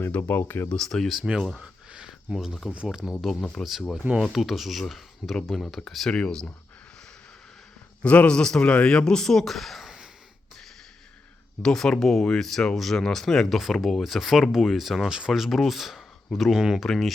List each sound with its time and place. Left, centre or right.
0.2 s speech: left
0.7 s speech: centre
1.2 s speech: centre
6.1 s a man's voice: left
8.0 s a man's voice: left
8.4 s speech: centre
11.6 s speech: centre
13.6 s speech: centre
16.6 s speech: centre
16.8 s speech: centre